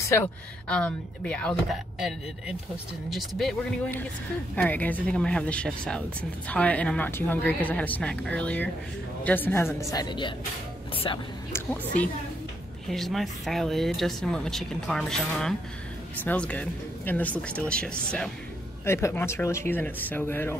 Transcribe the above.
So, but yeah, I'll get that edited and posted in just a bit. We're gonna go in and get some food. All right, guys, I think I'm gonna have the chef salad since it's hot and I'm not too hungry because I had a snack earlier. Justin hasn't decided yet, so we'll see. Here's my salad. Justin went with chicken parmesan. It smells good, and this looks delicious. So they put mozzarella cheese and it's so good. Oh.